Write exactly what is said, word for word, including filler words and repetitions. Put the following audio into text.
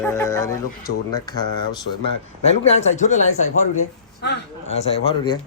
ออันนี้ลูกจูนนะครับสวยมากไหนลูกนางใส่ชุดอะไรใส่พ่อดูดิ อ่าใส่พ่อดูดิ